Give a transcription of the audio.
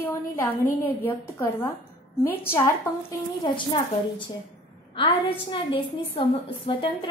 લાગણીને વ્યક્ત કરવા મેં ચાર પંક્તિની રચના કરી છે. આ રચના દેશની સ્વતંત્ર.